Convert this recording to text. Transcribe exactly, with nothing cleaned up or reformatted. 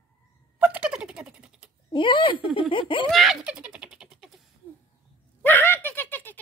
Yeah.